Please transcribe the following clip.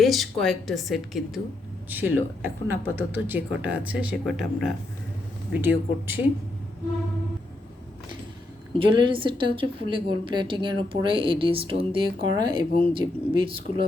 বেশ কয়েকটা সেট কিন্তু ছিল, এখন আপাতত যে কটা আছে সে কটা আমরা ভিডিও করছি। জুয়েলারি সেটটা হচ্ছে ফুলি গোল্ড প্লেটিংয়ের উপরে এডি স্টোন দিয়ে করা এবং যে বিডসগুলো।